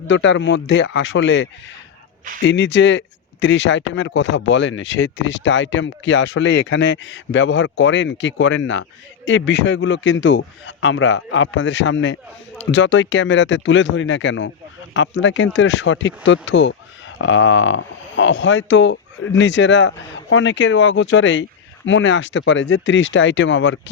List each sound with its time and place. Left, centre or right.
0.1 s speech: left